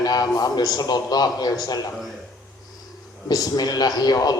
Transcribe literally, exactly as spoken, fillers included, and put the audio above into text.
Muhammad sallallahu alaihi wasallam. Bismillah ya Allah.